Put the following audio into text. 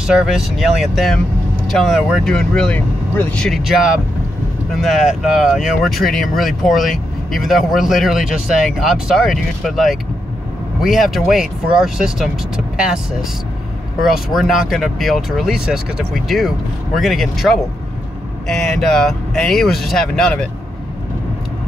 Service and yelling at them, telling them that we're doing really, really shitty job and that, you know, we're treating him really poorly, even though we're literally just saying, I'm sorry, dude, but like, we have to wait for our systems to pass this, or else we're not going to be able to release this, because if we do, we're going to get in trouble. And he was just having none of it.